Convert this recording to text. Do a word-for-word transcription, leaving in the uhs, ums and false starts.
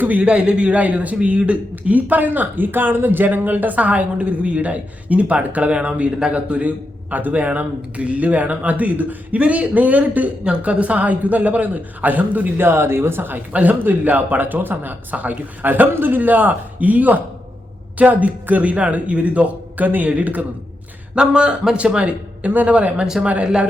വീടായില്ലേ വീടായില്ലേ പക്ഷെ വീട് ഈ പറയുന്ന ഈ കാണുന്ന ജനങ്ങളുടെ സഹായം കൊണ്ട് ഇവർക്ക് വീടായി. ഇനി അടുക്കള വേണം, വീടിന്റെ അകത്തൊരു അത് വേണം, ഗ്രില്ല് വേണം, അത് ഇത്. ഇവര് നേരിട്ട് ഞങ്ങൾക്കത് സഹായിക്കും എന്നല്ല പറയുന്നത്. അൽഹംദുലില്ലാ ദൈവം സഹായിക്കും, അൽഹംദുലില്ലാ പടച്ചോൻ സഹായിക്കും, അൽഹംദുലില്ലാ. ഈ ഒറ്റ ദിക്കറിയിലാണ് ഇവരിതൊക്കെ നേടിയെടുക്കുന്നത്. നമ്മ മനുഷ്യന്മാർ എന്ന് തന്നെ പറയാം, മനുഷ്യന്മാരെല്ലാവരും.